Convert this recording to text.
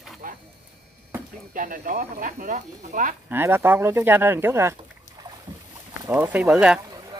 Hai ba con luôn chú Chanh ra đằng trước rồi. Ủa phi bự kìa.